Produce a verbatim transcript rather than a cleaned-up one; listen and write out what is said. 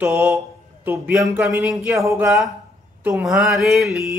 तो तुभ्यम का मीनिंग क्या होगा? तुम्हारे लिए।